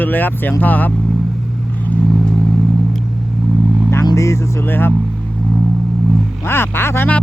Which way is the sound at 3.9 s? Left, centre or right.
Left.